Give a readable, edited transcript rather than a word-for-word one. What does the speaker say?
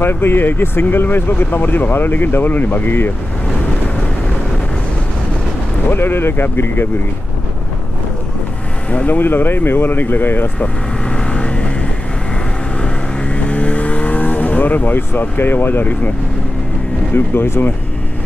5 का ये है कि सिंगल में इसको कितना मर्जी भगा लो, लेकिन डबल में नहीं भागेगी ये। ओ ले ले ले, कैब गिर गई, कैब गिर गई। यहाँ तो मुझे लग रहा है ये मेहो वाला निकलेगा ये रास्ता। अरे भाई साहब क्या ये आवाज़ आ रही है इसमें ड्यूक 250 में।